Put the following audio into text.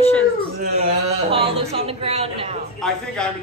Paul is on the ground now. I think I'm.